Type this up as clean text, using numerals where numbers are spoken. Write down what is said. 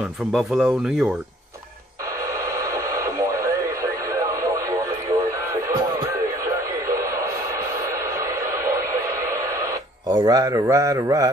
From Buffalo, New York. Good morning. Buffalo, New York, 626. All right, all right, all right.